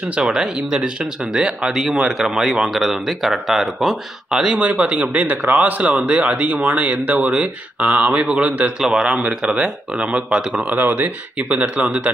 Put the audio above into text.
டிஸ்டன்ஸை விட இந்த டிஸ்டன்ஸ் வந்து அதிகமாக இருக்கிற மாதிரி வாங்குறது வந்து கரெக்டாக இருக்கும். அதே மாதிரி பார்த்திங்க அப்படின்னா இந்த கிராஸில் வந்து அதிகமான எந்த ஒரு அமைப்புகளும் இந்த இடத்துல வராமல் இருக்கிறத நம்ம பார்த்துக்கணும். அதாவது இப்போ இந்த இடத்துல வந்து